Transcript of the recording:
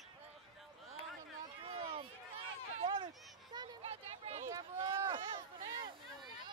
Keep running. Go, Deborah! Go, Deborah!